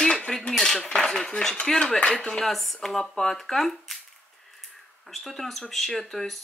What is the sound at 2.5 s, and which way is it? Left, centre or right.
Speech, centre.